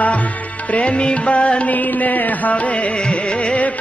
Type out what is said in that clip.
પ્રેમી બનીને હવે.